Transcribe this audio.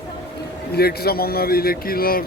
İleriki zamanlarda, ileriki yıllarda.